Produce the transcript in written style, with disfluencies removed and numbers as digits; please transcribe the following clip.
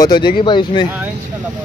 बहुत हो जाएगी भाई इसमें। हाँ।